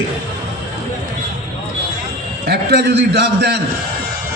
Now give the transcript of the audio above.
একটা যদি ডাক দেন।